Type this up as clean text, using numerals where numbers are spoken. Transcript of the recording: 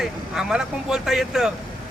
आम्हाला पण बोलता येतं.